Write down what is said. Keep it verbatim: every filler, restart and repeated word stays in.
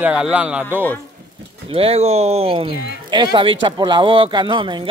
Galán, las dos. Luego, esta bicha por la boca, no me engaña.